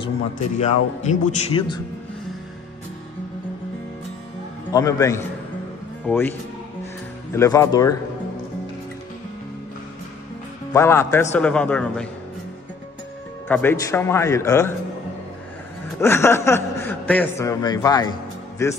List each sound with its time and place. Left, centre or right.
0.6 s speech: left
4.7 s speech: centre
7.3 s speech: centre
10.7 s speech: centre
13.5 s speech: centre
16.0 s a man's voice: centre